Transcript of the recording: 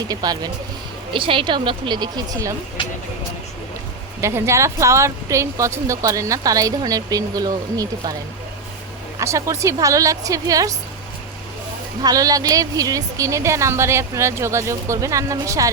নিতে পারবেন। এই শাড়িটা আমরা খুলে দেখিয়েছিলাম। দেখেন, যারা ফ্লাওয়ার প্রিন্ট পছন্দ করেন না তারা এই ধরনের প্রিন্টগুলো নিতে পারেন। আশা করছি ভালো লাগছে ভিউয়ার্স। ভালো লাগলে ভিডিওর স্ক্রিনে দেওয়া নাম্বারে আপনারা যোগাযোগ করবেন। আন্নামি শাড়ি।